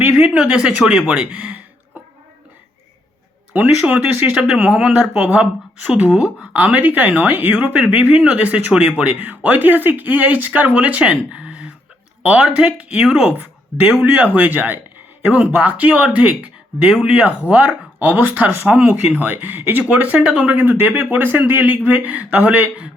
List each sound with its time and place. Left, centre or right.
0.2 s speech: centre
3.5 s speech: right
6.5 s speech: right
9.1 s speech: right
13.3 s speech: right